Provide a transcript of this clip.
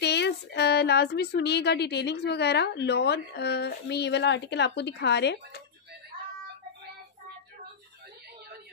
Details लाजमी सुनिएगा, detailings वगैरह। लॉन में ये वाला आर्टिकल आपको दिखा रहे हैं।